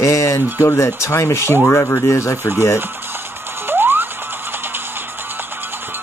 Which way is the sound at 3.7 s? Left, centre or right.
Right.